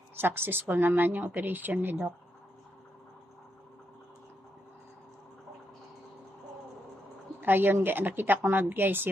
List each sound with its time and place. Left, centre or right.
0.2 s a woman's voice: right
7.4 s a woman's voice: right